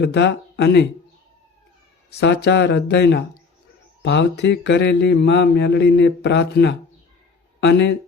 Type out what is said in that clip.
શ્રદ્ધા અને સાચા હૃદયના ભાવથી કરેલી મા મેલડીને પ્રાર્થના અને.